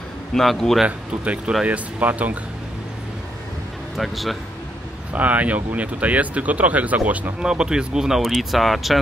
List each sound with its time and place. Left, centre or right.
0.3 s a man's voice: centre
0.8 s speech: centre
3.9 s a man's voice: centre
5.1 s speech: centre